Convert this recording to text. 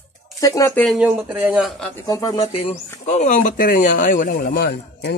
Check natin yung baterya niya at i-confirm natin kung ang baterya niya ay walang laman. Yan.